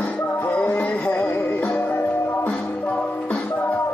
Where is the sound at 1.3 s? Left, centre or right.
Left.